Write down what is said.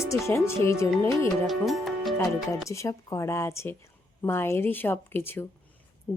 Station, সেই জন্যই এরকম কারুকার্য সব করা আছে, মায়েরই সব কিছু।